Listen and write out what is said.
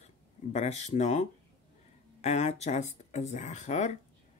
брашно, една част захар.